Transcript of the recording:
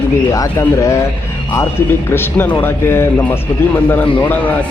ಯಾಕಂದರೆ RCB Krishna ನೋಡೋಕ್ಕೆ, ನಮ್ಮ ಸ್ಮೃತಿ ಮಂಧಾನ ನೋಡೋಣ.